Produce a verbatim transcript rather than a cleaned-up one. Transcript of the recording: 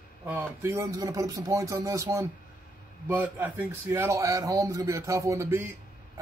Um, Thielen's gonna put up some points on this one, but I think Seattle at home is gonna be a tough one to beat.